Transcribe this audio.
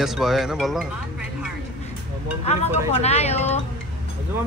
Yes भयो होइन बल्ल। आमाको फोन आयो।